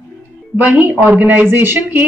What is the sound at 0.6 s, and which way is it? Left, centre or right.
Speech, right.